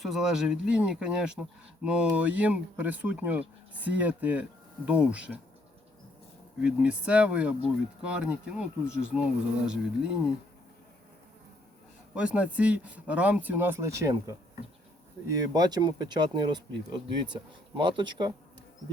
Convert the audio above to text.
Все залежить від лінії, звісно, але їм присутньо сіяти довше від місцевої або від карніки. Ну, тут же знову залежить від лінії. Ось на цій рамці у нас личинка. І бачимо печатний розплід. От дивіться, маточка.